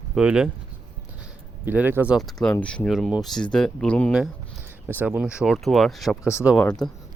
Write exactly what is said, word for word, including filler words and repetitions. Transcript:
Böyle bilerek azalttıklarını düşünüyorum bu. Sizde durum ne? Mesela bunun şortu var, şapkası da vardı.